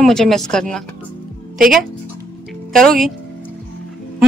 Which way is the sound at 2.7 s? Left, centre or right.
Centre.